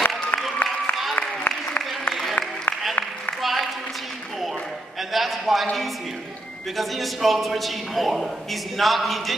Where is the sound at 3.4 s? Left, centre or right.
Centre.